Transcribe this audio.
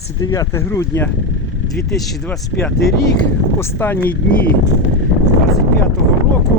9 грудня 2025 рік, останні дні 2025 року.